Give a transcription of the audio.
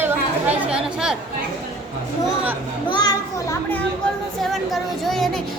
વહન થાય છે અને સર. નો આલ્કોહોલ. આપણે આલ્કોહોલનું સેવન કરવું જોઈએ નહીં.